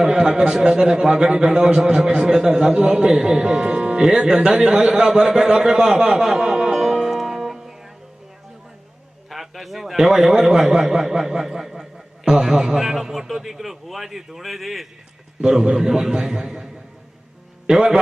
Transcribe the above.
ઠાકરસિંહ દાદાને પાઘડી બંધાવો છે. ઠાકરસિંહ દાદા જાજુ આપે, એ ધંધાની માલિકા બરકત આપે બાપ. એવા એવા ભાઈ. હા હા હા દીકરાનો મોટો દીકરો ભુવાજી ધૂણે છે. બરોબર, યવનભાઈ.